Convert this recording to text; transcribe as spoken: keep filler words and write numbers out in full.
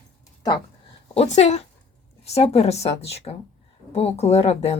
Так, оце вся пересадочка по клераден.